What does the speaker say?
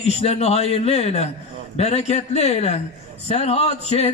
İşlerini hayırlı eyle, bereketli eyle. Serhat şehri.